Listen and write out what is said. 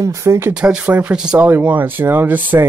Finn could touch Flame Princess all he wants, you know? I'm just saying.